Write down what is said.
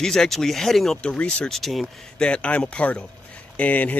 He's actually heading up the research team that I'm a part of. And